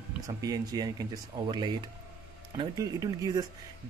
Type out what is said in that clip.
some PNG, and you can just overlay it. Now it will give this